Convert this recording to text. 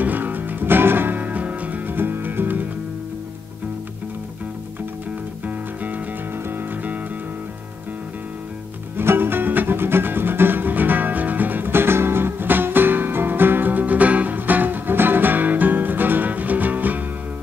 (no speech)